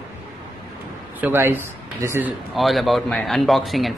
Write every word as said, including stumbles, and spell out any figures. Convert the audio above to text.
So guys, this is all about my unboxing and